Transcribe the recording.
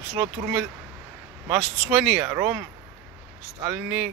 რომ თურმე მას სცხვენია, რომ სტალინი.